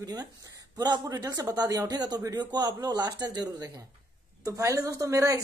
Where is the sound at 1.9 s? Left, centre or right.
Right.